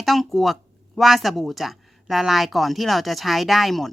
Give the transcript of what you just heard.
ต้องกลัวว่าสบู่จะละลายก่อนที่เราจะใช้ได้หมด